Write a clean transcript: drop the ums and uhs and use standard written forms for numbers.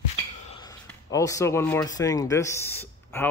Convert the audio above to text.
Also, one more thing, this